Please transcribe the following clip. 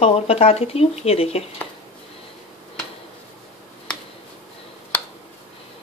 और बता देती हूँ, ये देखें।